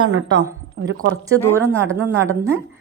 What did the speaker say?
കേട്ടോ. ഒരു കുറച്ച് ദൂരം നടന്ന് നടന്ന്.